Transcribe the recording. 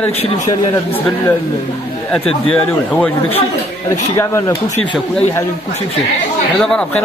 داكشي اللي مشى لي أنا بالنسبة للاثاث ديالي والحوايج وداكشي، هذاك الشيء كاع ما كلشي مشى، كل اي حاجة كلشي مشى. حنا دابا راه بقينا.